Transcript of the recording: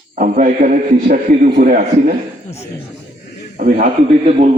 আমরা এখানে 63-র উপরে আছি না? আমি হাত উঠাইতে বলবো।